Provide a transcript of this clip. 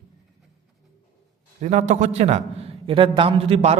ঋণাত্মক হচ্ছে না? এটার দাম যদি 12